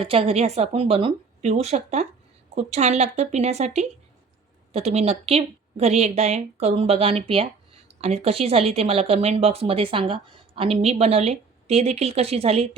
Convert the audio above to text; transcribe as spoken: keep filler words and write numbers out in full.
घरच्या घरी असं आपण बनवून पिऊ शकता. खूप छान लागतं पिण्यासाठी. तर तुम्ही नक्की घरी एकदा हे करून बघा आणि पिया, आणि कशी झाली ते मला कमेंट बॉक्समध्ये सांगा, आणि मी बनवले ते देखील कशी झाली.